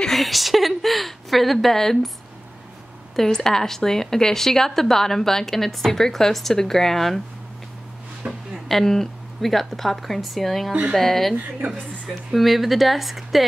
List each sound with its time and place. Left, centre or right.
0.1 s a woman's voice: centre
3.2 s speech: centre
8.3 s a woman's voice: centre
11.3 s speech: right
12.3 s a woman's voice: centre